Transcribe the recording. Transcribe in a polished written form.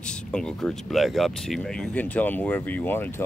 Uncle Kurt's Black Ops team. You can tell them whoever you want to tell.